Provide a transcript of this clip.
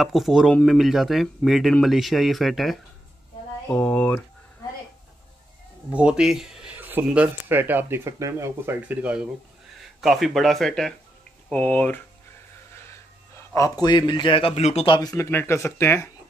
आपको 4 ओम में मिल जाते हैं, मेड इन मलेशिया ये सेट है और बहुत ही सुंदर सेट है, आप देख सकते हैं। मैं आपको साइड से दिखा देता हूँ, काफ़ी बड़ा सेट है और आपको ये मिल जाएगा। ब्लूटूथ आप इसमें कनेक्ट कर सकते हैं।